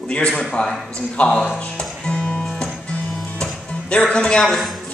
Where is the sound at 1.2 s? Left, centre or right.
Centre.